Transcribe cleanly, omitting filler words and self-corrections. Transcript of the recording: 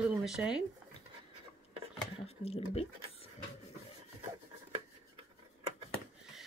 Little machine. Cut off the little bits.